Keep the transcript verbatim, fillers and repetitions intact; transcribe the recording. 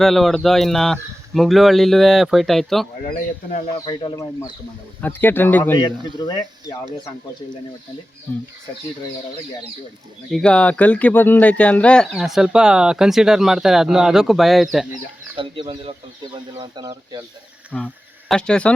ಹೊಡೆದು ಇನ್ನು ಮುಗ್ಲು ಹಳ್ಳಿಲೂ ಫೈಟ್ ಆಯಿತು. ಒಳ್ಳೊಳ್ಳೆ ಎತ್ತನೆಲ್ಲ ಫೈಟ್ ಎಲ್ಲ ಇದು ಮಾಡ್ಕೊಂಬಂದವು. ಅದಕ್ಕೆ ಟ್ರೆಂಡಿಗೆ ಬಂದಿದೆ. ಯಾವುದೇ ಎತ್ತು ಬಿದ್ರೂ ಯಾವುದೇ ಸಂಕೋಚ ಇಲ್ದೇನೆ ಒಟ್ಟಿನಲ್ಲಿ ಹ್ಮ್. ಸತಿ ಡ್ರೈವರ್ ಆದ್ರೆ ಗ್ಯಾರಂಟಿ ಹೊಡಿತೀವಿ. ಈಗ ಕಲ್ಕಿ ಬಂದೈತೆ ಅಂದರೆ ಸ್ವಲ್ಪ ಕನ್ಸಿಡರ್ ಮಾಡ್ತಾರೆ ಅದನ್ನ, ಅದಕ್ಕೂ ಭಯ ಐತೆ. ನಿಜ. ಕಲ್ಕಿ ಬಂದಿಲ್ವ, ಕಲ್ಕಿ ಬಂದಿಲ್ವ ಅಂತ ಕೇಳ್ತಾರೆ. ಹಾಂ, ಲಾಸ್ಟ್ ರೇಸು.